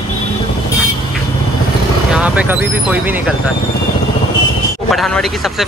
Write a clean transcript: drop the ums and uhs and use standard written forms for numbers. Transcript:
यहाँ पे कभी भी कोई भी निकलता है। पठानवाड़ी की सबसे